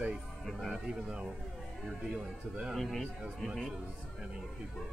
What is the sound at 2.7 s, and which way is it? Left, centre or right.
Speech, centre.